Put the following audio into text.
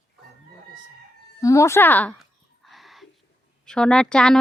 মশা। সোনার চান।